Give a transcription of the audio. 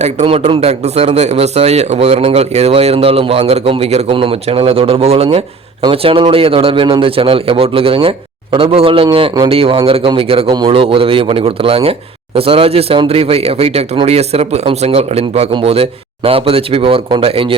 Tractor மற்றும் tractor சார்ந்த விவசாய உபகரணங்கள் எதுவாக இருந்தாலும் வாங்கறக்கும் விற்கிறக்கும் நம்ம சேனலை தொடர்பு கொள்ளுங்க. நம்ம சேனலுடைய தொடர்பு என்ன இந்த சேனல் எபோட்டில் இருக்குதுங்க. தொடர்பு கொள்ளுங்க. வண்டியை வாங்குறக்கும் விற்கிறக்கும் முழு உதவியும் பண்ணி கொடுத்துடலாங்க. இந்த ஸ்வராஜ் 735 FI டிராக்டருடைய சிறப்பு அம்சங்கள் அப்படின்னு பார்க்கும்போது 40 HP power கொண்ட என்ஜின்.